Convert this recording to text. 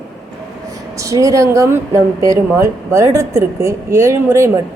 ஸ்ரீரங்கம் நம்பெருமாள் வருடத்திற்கு 7 முறை மட்டும்.